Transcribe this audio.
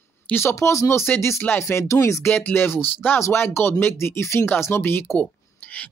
You suppose know say this life, doings get levels. That's why God make the fingers not be equal.